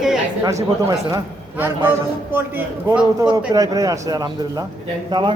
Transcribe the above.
খাসি প্রথম আসছে না? আর গরু, পোলট্রি। গরু তো প্রায় প্রায় আসে আলহামদুলিল্লাহ। তা আমার।